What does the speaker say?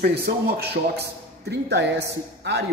Suspensão RockShox 30S